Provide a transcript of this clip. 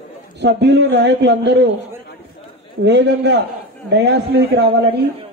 సభ్యులు నాయకులందరూ వేగంగా డయాస్ మీదకి రావాలని.